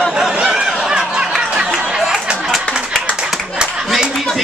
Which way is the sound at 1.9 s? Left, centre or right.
Centre.